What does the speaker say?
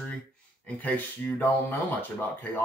In case you don't know much about Chaos.